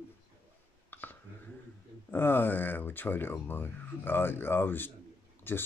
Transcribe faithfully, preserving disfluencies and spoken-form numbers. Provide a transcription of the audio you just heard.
Oh yeah, we tried it on my. I, I was just.